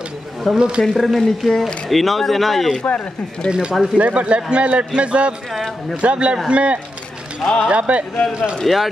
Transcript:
सब लोग सेंटर में नीचे। इन हाउस है ना ये। अरे नेपाल से लेफ्ट में, लेफ्ट में सब, सब लेफ्ट में यहाँ पे। यार।